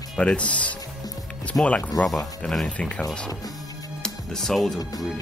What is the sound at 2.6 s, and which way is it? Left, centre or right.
Speech, centre.